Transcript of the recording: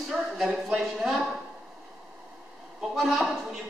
Certain that inflation happened. But what happens when you